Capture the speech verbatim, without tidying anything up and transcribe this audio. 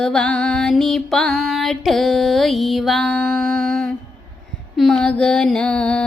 Bhavani पाठईवा. Magan.